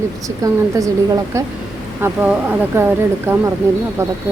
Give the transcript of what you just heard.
Lipstick അങ്ങനത്തെ ചെടികളൊക്കെ. അപ്പോൾ അതൊക്കെ അവരെടുക്കാൻ മറന്നിരുന്നു. അപ്പോൾ അതൊക്കെ.